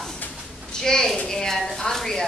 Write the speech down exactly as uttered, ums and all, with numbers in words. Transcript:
Jay and Andrea.